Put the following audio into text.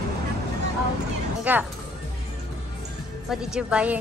Nga. What did you buy here?